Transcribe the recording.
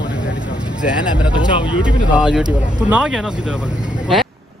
जैन है मेरा दोस्त। अच्छा, यूट्यूब में? हाँ, यूट्यूब वाला। तू ना गया ना उसकी तरफ?